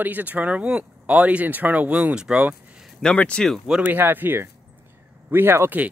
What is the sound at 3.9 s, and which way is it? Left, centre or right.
Speech, right.